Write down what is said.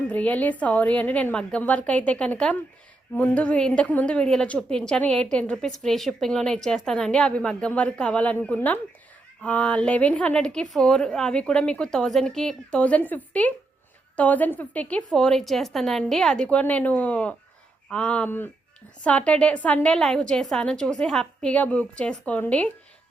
Really sorry అండి. నేను మగ్గం వర్క్ అయితే కనుక ఇంతకు ముందు వీడియోలో చూపించాను. 810 రూపీస్ ఫ్రీ షిప్పింగ్లోనే ఇచ్చేస్తానండి. అవి మగ్గం వర్క్ కావాలనుకున్నా 1100కి 4, అవి కూడా మీకు 1000కి, 1050, 1050కి 4 ఇచ్చేస్తానండి. అది కూడా నేను Saturday Sunday live చేశాను, చూసి హ్యాపీగా బుక్ చేసుకోండి.